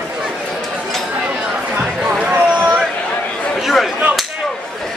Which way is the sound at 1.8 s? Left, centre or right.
Right.